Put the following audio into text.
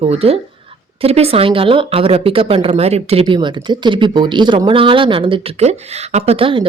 போகுது. திருப்பி சாயங்காலம் அவரை பிக்கப் பண்ணுற மாதிரி திருப்பியும் வருது, திருப்பி போகுது. இது ரொம்ப நாளாக நடந்துகிட்ருக்கு. அப்போ தான் இந்த